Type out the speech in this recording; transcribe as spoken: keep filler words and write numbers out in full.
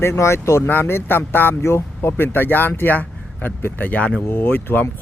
เด็กน้อยต้นน้ำนี่ตามๆอยู่บ่เป็นตาย้านเทียกันเป็นตาย้านนี่โอ้ยท่วม